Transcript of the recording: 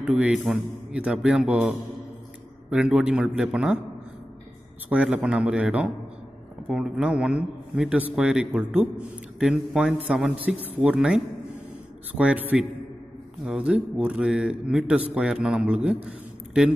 281. இது அப்படியே நம்ம ரெண்டு வாட்டி மல்டிப்ளை பண்ணால் ஸ்கொயரில் பண்ண மாதிரி ஆகிடும். அப்போ எப்படின்னா 1 meter square equal to 10.7649 square feet. அதாவது ஒரு மீட்டர் ஸ்கொயர்னால் நம்மளுக்கு 10.